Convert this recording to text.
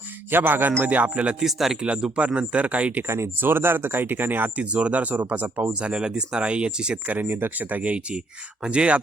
या भागांमध्ये आपल्याला 30 तारखेला दुपारनंतर काही ठिकाणी जोरदार तर काही ठिकाणी अति जोरदार स्वरूपाचा पाऊस झालेला दिसणार आहे. याची शेतकऱ्यांनी दक्षता घ्यायची. म्हणजे.